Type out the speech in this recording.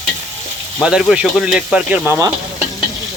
Madaripur Shakuni lake পার্কের মামা।